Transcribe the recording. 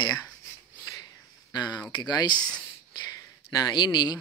Ya. Nah, oke guys. Nah, ini.